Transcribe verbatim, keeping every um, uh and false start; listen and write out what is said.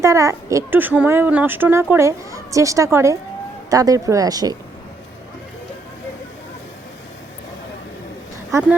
তারা একটু সময় নষ্ট না করে চেষ্টা করে তাদের প্রয়াসে। আপনার।